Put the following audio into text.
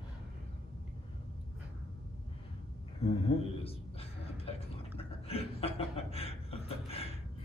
Mm-hmm. You just peck on her.